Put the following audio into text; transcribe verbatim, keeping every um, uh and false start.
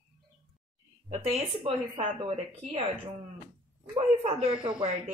Eu tenho esse borrifador aqui, ó, de um, um borrifador que eu guardei.